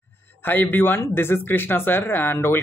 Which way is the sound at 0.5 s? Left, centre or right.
Left.